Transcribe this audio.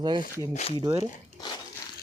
Iyami kidoe re.